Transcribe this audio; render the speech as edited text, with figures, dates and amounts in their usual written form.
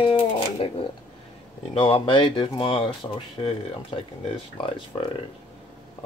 Nigga. You know, I made this mug, so shit, I'm taking this slice first.